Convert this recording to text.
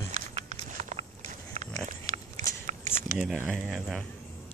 It's near that area though.